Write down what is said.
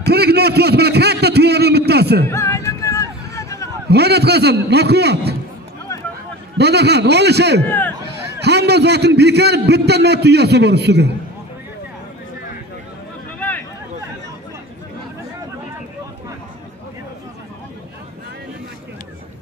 Tirik nor tuyasi bilan katta tuyalardan bittasi. G'ayrat qilasan, Norquvvat. Dadaxon, olishi. Hamma zoting bekor, bitta nor tuyasi bor ustiga.